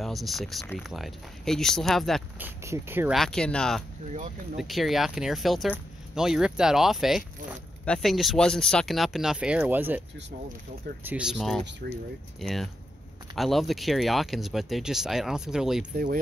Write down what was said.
2006 Street Glide. Hey, do you still have that Kuryakyn, the Kuryakyn air filter? No, you ripped that off, eh? Oh, yeah. That thing just wasn't sucking up enough air, was it? Too small of a filter. Too small. Stage 3, right? Yeah. I love the Kuryakyn's, but they're just, I don't think they're really... They weigh